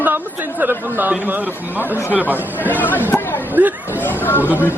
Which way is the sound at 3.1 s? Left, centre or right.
Left.